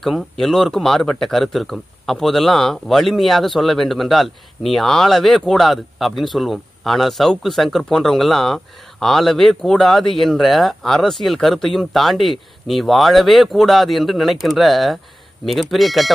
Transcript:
எல்லோருக்கும் மாறுபட்ட கருத்து இருக்கும். அப்போதெல்லாம் வலிமையாக சொல்ல வேண்டுமென்றால் நீ ஆளவே கூடாது அப்படின்னு சொல்லுவோம். ஆனால் சவுக்கு சங்கர் போன்றவங்கெல்லாம் ஆளவே கூடாது என்ற அரசியல் கருத்தையும் தாண்டி நீ வாழவே கூடாது என்று நினைக்கின்ற மிகப்பெரிய கெட்ட.